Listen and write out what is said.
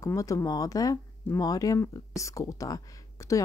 Më të madhe marrim biskota. Këto.